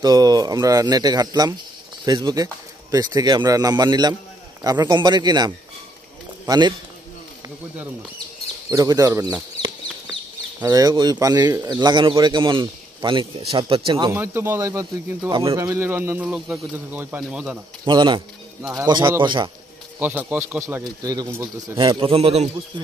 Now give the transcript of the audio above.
তো আমরা নেটে ঘাটলাম, ফেসবুকে পেজ থেকে আমরা নাম্বার নিলাম। আপনার কোম্পানির কি নাম পানির? ওইটা কইতে পারবেন না। আর যাই হোক, ওই পানি লাগানোর পরে কেমন পানি স্বাদ পাচ্ছেন? আমি তো মজাই পাচ্ছি, কিন্তু আমার ফ্যামিলির অন্যান্য লোকরা কইতেছে ওই পানি মজা না। মজা না? না, কষা কষা কষা কষ কষ লাগে একটু, এরকম বলতেছে। হ্যাঁ, প্রথম প্রথম।